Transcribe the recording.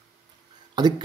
അത്.